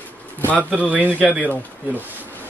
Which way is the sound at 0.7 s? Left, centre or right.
Right.